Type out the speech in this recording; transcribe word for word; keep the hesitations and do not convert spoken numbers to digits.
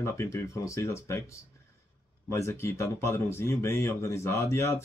Na P M P B foram seis aspectos, mas aqui está no padrãozinho, bem organizado, e a